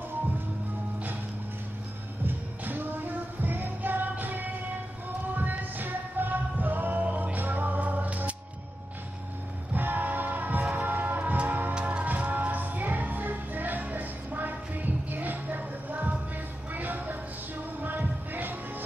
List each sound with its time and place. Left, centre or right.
2.2 s music: right
9.8 s music: right
16.7 s a sound: right
17.8 s music: right